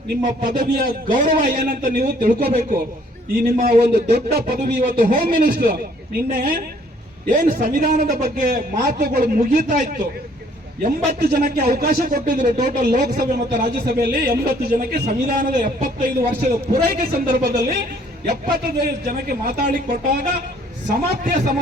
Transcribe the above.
ನಿಮ್ಮ ಪದವಿಯ ಗೌರವ ಏನಂತ ನೀವು ತಿಳ್ಕೋಬೇಕು. ಈ ನಿಮ್ಮ ಒಂದು ದೊಡ್ಡ ಪದವಿ ಇವತ್ತು ಹೋಮ್ ಮಿನಿಸ್ಟರ್ ನಿನ್ನೆ ಏನ್ ಸಂವಿಧಾನದ ಬಗ್ಗೆ ಮಾತುಗಳು ಮುಗೀತಾ ಇತ್ತು. 80 ಜನಕ್ಕೆ ಅವಕಾಶ ಕೊಟ್ಟಿದ್ರು ಟೋಟಲ್ ಲೋಕಸಭೆ ಮತ್ತು ರಾಜ್ಯಸಭೆಯಲ್ಲಿ 80 ಜನಕ್ಕೆ. ಸಂವಿಧಾನದ 75 ವರ್ಷದ ಪೂರೈಕೆ ಸಂದರ್ಭದಲ್ಲಿ 75 ಜನಕ್ಕೆ ಮಾತಾಡಿ ಕೊಟ್ಟಾಗ ಸಮಾಪ್ತಿಯ.